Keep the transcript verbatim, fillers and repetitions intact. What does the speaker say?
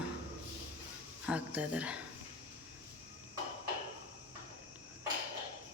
ಹಾಕ್ತಾಯಿದ್ದಾರೆ.